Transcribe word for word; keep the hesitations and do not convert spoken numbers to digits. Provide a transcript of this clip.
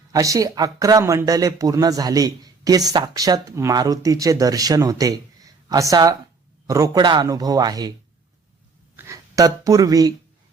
अशी अकरा मंडले पूर्ण झाली की साक्षात मारुतीचे दर्शन होते, असा रोकडा अनुभव आहे. तत्पूर्वी.